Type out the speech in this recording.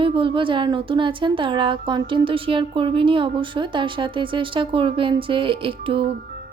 বলবো, যারা নতুন আছেন তারা কন্টেন্ট তো শেয়ার করবেনই অবশ্যই, তার সাথে চেষ্টা করবেন যে একটু।